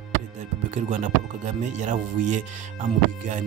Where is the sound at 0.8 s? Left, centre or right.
Right.